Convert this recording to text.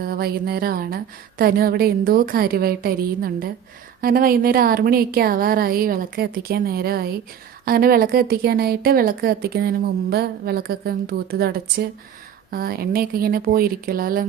വൈകുന്നേരമാണ്. തനു അവിടെ എന്തോ കാര്യമായിട്ട് അരിയുന്നുണ്ട്. അങ്ങനെ വൈകുന്നേരം 6 മണിയൊക്കെ ആവാറായി. വിളക്ക് കത്തിക്കാൻ നേരമായി. അങ്ങനെ വിളക്ക് കത്തിക്കാനായിട്ട് വിളക്ക് കത്തിക്കുന്നതിന് മുമ്പ് വിളക്കൊക്കെ ഒന്ന് തൂത്ത് തുടച്ച് എണ്ണയൊക്കെ ഇങ്ങനെ പോയിരിക്കുമല്ലോ, അതെല്ലാം.